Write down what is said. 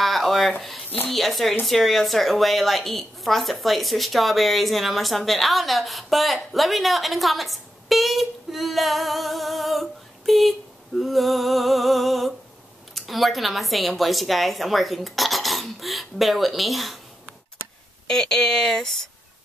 Or you eat a certain cereal a certain way, like eat Frosted Flakes with strawberries in them or something. I don't know, but let me know in the comments below. Below. I'm working on my singing voice, you guys. I'm working. Bear with me. It is